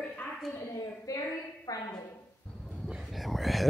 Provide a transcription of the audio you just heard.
Active and they're very friendly. And we're heading.